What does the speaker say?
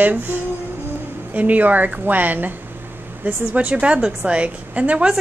Live in New York when this is what your bed looks like. And there was a